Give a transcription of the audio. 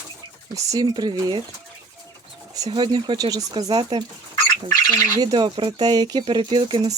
Усім привіт! Сьогодні хочу розказати в цьому відео про те, які перепілки.